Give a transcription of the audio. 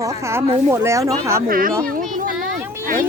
ขาหมูหมดแล้วเนาะขาหมูเนาะ